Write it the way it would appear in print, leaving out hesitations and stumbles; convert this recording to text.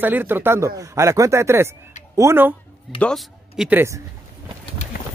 Salir trotando. A la cuenta de 3. 1, 2 y 3.